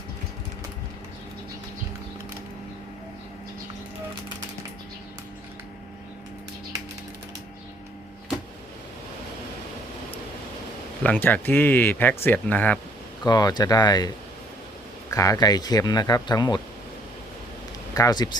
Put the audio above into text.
หลังจากที่แพ็คเสร็จนะครับ ก็จะได้ ขาไก่เค็มนะครับทั้งหมด